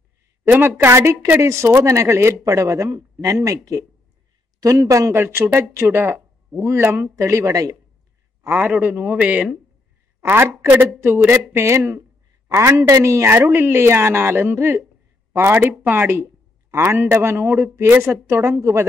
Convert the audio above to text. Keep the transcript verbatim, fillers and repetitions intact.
எமக்கு அடிக்கடி சோதனைகள் ஏற்படுவதும் நன்மைக்கே. துன்பங்கள் சுடச் சுட உள்ளம் தெளிவடையும். ஆரொடு நோவேன், ஆர்க்கெடுத்து உரைப்பேன், ஆண்ட நீ அருளில்லையானால் என்று பாடிப்பாடி ஆண்டவனோடு பேசத் தொடங்குவது.